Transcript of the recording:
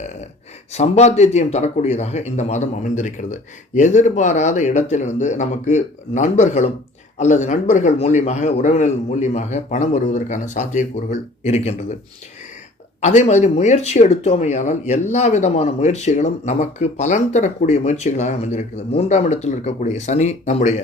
சம்பாத்தியத்தையும் தரக்கூடியதாக இந்த மாதம் அமைந்திருக்கிறது. எதிர்பாராத இடத்திலிருந்து நமக்கு நண்பர்களும் அல்லது நண்பர்கள் மூலியமாக, உறவினர்கள் மூலியமாக பணம் வருவதற்கான சாத்தியக்கூறுகள் இருக்கின்றது. அதே மாதிரி முயற்சி எடுத்தோமையானால் எல்லா விதமான முயற்சிகளும் நமக்கு பலன் தரக்கூடிய முயற்சிகளாக அமைந்திருக்கிறது. மூன்றாம் இடத்தில் இருக்கக்கூடிய சனி நம்முடைய